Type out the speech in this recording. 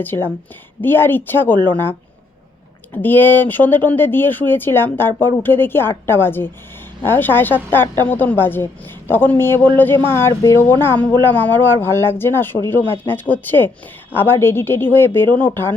ছিলাম, দিয়ে আর ইচ্ছা করলো না। দিয়ে সন্ধে টন্ধে দিয়ে শুয়েছিলাম। তারপর উঠে দেখি 8টা বাজে, 7:30 8টা মতন বাজে। তখন মেয়ে বললো যে মা আর বেরোবো না। আমি বললাম আমারও আর ভাল লাগছে না, শরীরও ম্যাচ ম্যাচ করছে, আবার রেডি টেডি হয়ে বেরোনো, ঠান্ডা।